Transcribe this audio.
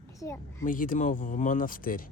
Ми їдемо в монастир.